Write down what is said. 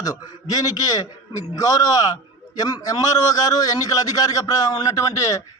దీనికి గౌరవ ఎంఆర్ఓ గారు, ఎన్నికల అధికారిగా ఉన్నటువంటి.